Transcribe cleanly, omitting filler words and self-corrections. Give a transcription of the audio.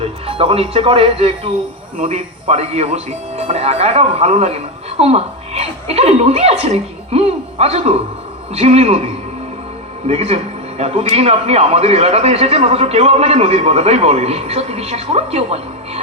তখন ইচ্ছে করে যে একটু নদীর পাড়ে গিয়ে বসি, মানে একা একা ভালো লাগে না। ওমা, এখানে নদী আছে নাকি? হুম, আছে তো, ঝিমলি নদী। দেখেছেন, এতদিন আপনি আমাদের এলাকাতে এসেছেন অথচ কেউ আপনাকে নদীর কথাটাই বলেনি। সত্যি বিশ্বাস করুন, কেউ বলেনি।